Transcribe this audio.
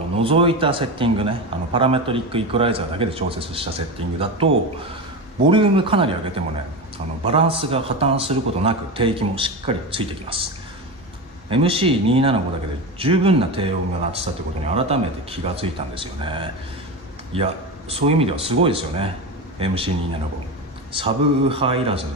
除いたセッティングね、パラメトリックイコライザーだけで調節したセッティングだと、ボリュームかなり上げてもね、バランスが破綻することなく低域もしっかりついてきます。MC275 だけで十分な低音が鳴ってたってことに改めて気がついたんですよね。いや、そういう意味ではすごいですよね。MC275。サブウーハーいらず。